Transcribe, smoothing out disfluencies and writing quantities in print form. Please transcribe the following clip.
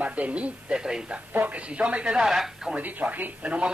De mí de 30. Porque si yo me quedara, como he dicho aquí, en un momento.